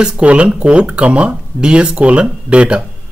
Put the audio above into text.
Ds colon code comma ds colon data.